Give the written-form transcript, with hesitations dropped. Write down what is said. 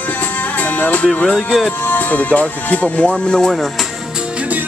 And that'll be really good for the dogs to keep them warm in the winter.